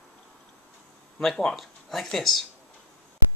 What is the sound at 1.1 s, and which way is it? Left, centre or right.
Speech, centre.